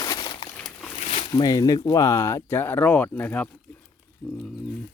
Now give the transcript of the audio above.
ไม่นึกว่าจะรอดนะครับ